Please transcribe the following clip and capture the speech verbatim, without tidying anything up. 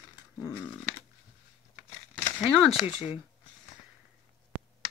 Hmm. Hang on, Choo Choo.